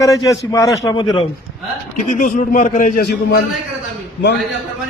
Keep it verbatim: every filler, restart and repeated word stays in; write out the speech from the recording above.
करायची अशी महाराष्ट्रामध्ये राहून? किती दिवस लूटमार करायची अशी तुम्हाला? नाही करत आम्ही. मग? कायद्याप्रमाणे.